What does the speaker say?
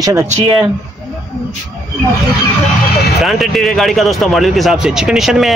अच्छी है। Front interior गाड़ी का दोस्तों मॉडल के हिसाब से अच्छी कंडीशन में।